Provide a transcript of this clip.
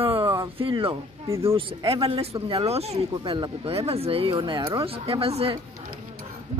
Φύλλο πηδούσε, έβαλε στο μυαλό σου η κοπέλα που το έβαζε ή ο νεαρός, έβαζε.